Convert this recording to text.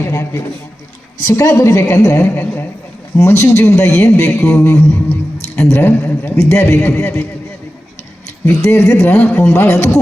ಸುಖ ದೊರಿಬೇಕಂದ್ರೆ ಮನುಷ್ಯನ ಜೀವನದಾಗ ಏನು ಬೇಕು ಅಂದ್ರೆ ವಿದ್ಯೆ ಬೇಕು. ವಿದ್ಯೆ ಇರ್ದಿದ್ರ ಅವ್ನು ಭಾಳ ಎತಕ್ಕೂ.